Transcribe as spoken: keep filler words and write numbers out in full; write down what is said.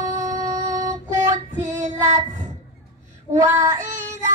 قتلت وإذا.